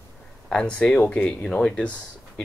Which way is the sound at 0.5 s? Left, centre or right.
Centre.